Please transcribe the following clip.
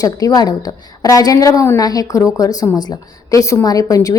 शक्ती वाढवतं. राजेंद्र भाऊंना हे खरोखर समजलं. ते सुमारे 25.